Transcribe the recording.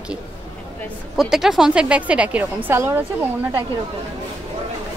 কি প্রত্যেকটা front side back side একই রকম, সালোয়ার আছে এবং ওড়নাটা একই রকম।